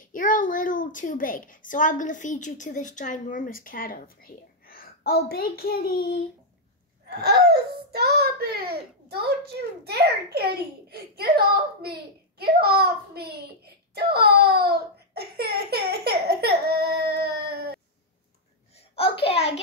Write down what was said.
You're a little too big, so I'm going to feed you to this ginormous cat over here. Oh, big kitty. Oh, stop it! Don't you dare, kitty! Get off me! Get off me! Don't! Okay, I